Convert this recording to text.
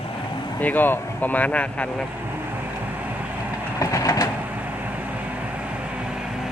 นี่ก็ประมาณ 5 คันครับ